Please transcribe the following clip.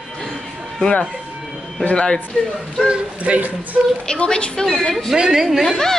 Luna, we zijn uit. Het regent. Ik wil een beetje filmen, hè? Nee, nee, nee.